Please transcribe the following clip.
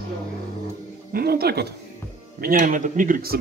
Ну так вот. Меняем этот микрик.